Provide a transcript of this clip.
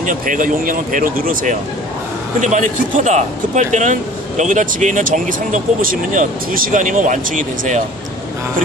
배가 용량은 배로 늘으세요. 근데 만약 급할 때는 여기다 집에 있는 전기 상전 꼽으시면요, 2시간이면 완충이 되세요.